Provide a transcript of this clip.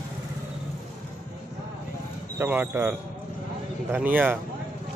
टमाटर, धनिया।